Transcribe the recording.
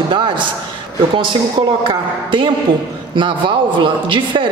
Eu consigo colocar tempo na válvula diferente.